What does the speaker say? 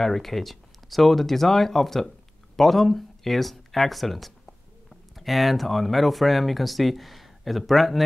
Battery cage. So the design of the bottom is excellent. And on the metal frame, you can see it's a brand name.